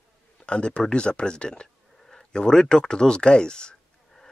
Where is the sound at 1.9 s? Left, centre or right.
Centre.